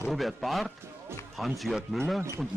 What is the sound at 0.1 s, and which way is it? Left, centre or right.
Speech, centre.